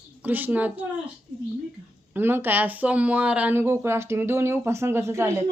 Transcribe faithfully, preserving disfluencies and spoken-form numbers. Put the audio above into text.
कृष्णा. मग काय, आज सोमवार आणि गोकुळाष्टमी दोन्ही उपास संघच आले.